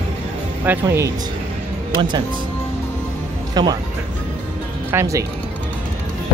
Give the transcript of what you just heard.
528. 1 cent. Come on. Times 8.